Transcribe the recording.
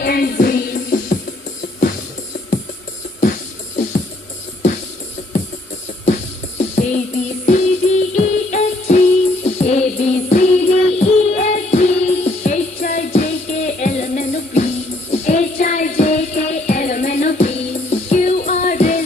And Z. A B C D E F G. A B C D E F G. H I J K L M N O P. H I J K L M N O P. Q R.